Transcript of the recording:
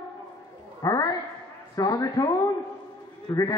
All right, so on the tone, we're going to